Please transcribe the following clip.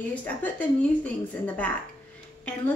Used. I put the new things in the back. And look.